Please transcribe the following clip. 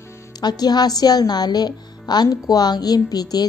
A kihasialna leh a ankuang impite.